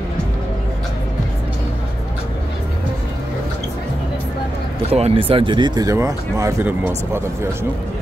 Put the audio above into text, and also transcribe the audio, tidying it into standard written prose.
ده طبعا نيسان جديد يا جماعة، ما عارفين المواصفات اللي فيها شنو.